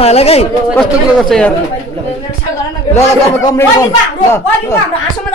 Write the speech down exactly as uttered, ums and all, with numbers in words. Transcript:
कस्तो कुरो गर्छ यार। ल ल कम कमरेड कम। ल।